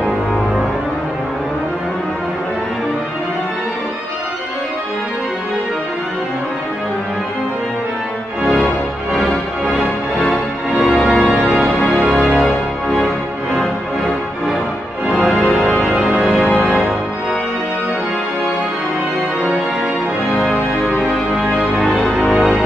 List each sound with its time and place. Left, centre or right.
10.3 s music: centre
15.0 s music: centre
21.3 s music: centre